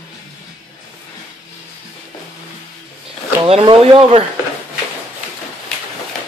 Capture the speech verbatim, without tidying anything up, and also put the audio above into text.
Don't let him roll you over.